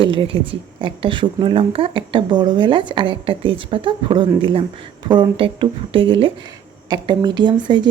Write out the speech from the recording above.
তেল রেখেছি। একটা শুকনো লঙ্কা, একটা বড় এলাচ আর একটা তেজপাতা ফোড়ন দিলাম। ফোড়নটা একটু ফুটে গেলে একটা মিডিয়াম সাইজের।